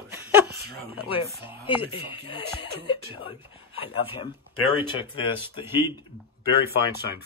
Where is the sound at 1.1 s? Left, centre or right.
Left.